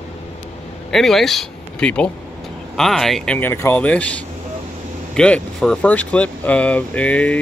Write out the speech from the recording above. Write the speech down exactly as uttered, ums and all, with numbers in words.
Anyways, people, I am gonna call this good for a first clip of a